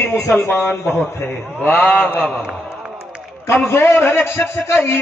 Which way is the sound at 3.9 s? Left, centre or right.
Left.